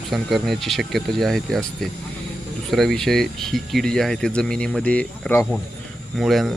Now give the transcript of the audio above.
नुकसान करण्याची शक्यता जी आहे ते असते. दुसरा विषय, ही कीड जी आहे ते जमिनीमध्ये राहून.